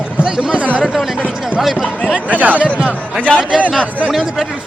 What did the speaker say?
சும்மா இந்த மிரட்டவளை எங்க வச்சுக்க வேலையை பாரு. ராஜா, ராஜா. உன்னை வந்து பேட்டி.